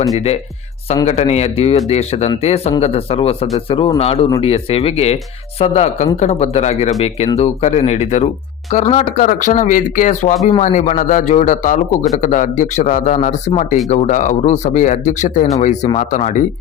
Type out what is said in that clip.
ಬಂದಿದೆ. ಸಂಘಟನೆಯ ಧ್ಯೇಯೋದ್ದೇಶದಂತೆ ಸಂಘದ ಸರ್ವ ಸದಸ್ಯರು ನಾಡು ನುಡಿಯ ಸೇವೆಗೆ ಸದಾ ಕಂಕಣಬದ್ಧರಾಗಿರಬೇಕೆಂದು ಕರೆ ನೀಡಿದರು. ಕರ್ನಾಟಕ ರಕ್ಷಣಾ ವೇದಿಕೆ ಸ್ವಾಭಿಮಾನಿ ಬಣದ ಜೋಯಿಡಾ ತಾಲೂಕು ಘಟಕದ ಅಧ್ಯಕ್ಷರಾದ ನರಸಿಂಹ ಟಿ ಗೌಡ ಅವರು ಸಭೆಯ ಅಧ್ಯಕ್ಷತೆಯನ್ನು ವಹಿಸಿ ಮಾತನಾಡಿ,